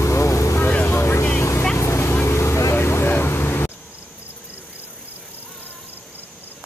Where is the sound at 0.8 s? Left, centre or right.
Left.